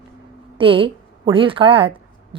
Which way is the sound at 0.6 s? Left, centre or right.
Centre.